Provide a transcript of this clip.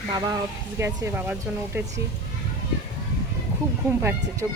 বাবা অফিস গেছে, বাবার জন্য উঠেছি। খুব ঘুম পাচ্ছে, চোখ।